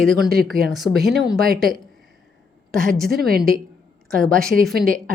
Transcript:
ചെയ്തുകൊണ്ടിരിക്കുകയാണ്. സുബഹിന് മുമ്പായിട്ട് തഹജ്ജുദിന് വേണ്ടി കഅബ ഷരീഫിന്റെ.